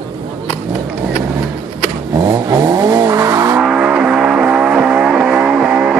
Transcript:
(no speech)